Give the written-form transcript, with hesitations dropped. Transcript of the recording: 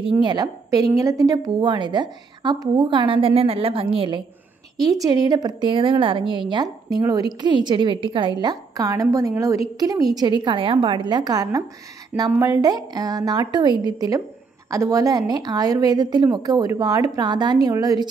പെരിങ്ങലത്തിൻ്റെ പൂവാണിത്. ആ പൂവ് കാണാൻ തന്നെ നല്ല ഭംഗിയല്ലേ? ഈ ചെടിയുടെ പ്രത്യേകതകൾ അറിഞ്ഞു കഴിഞ്ഞാൽ നിങ്ങൾ ഒരിക്കലും ഈ ചെടി വെട്ടിക്കളയില്ല. കാണുമ്പോൾ നിങ്ങൾ ഒരിക്കലും ഈ ചെടി കളയാൻ പാടില്ല. കാരണം നമ്മളുടെ നാട്ടുവൈദ്യത്തിലും അതുപോലെ തന്നെ ആയുർവേദത്തിലുമൊക്കെ ഒരുപാട് പ്രാധാന്യമുള്ള ഒരു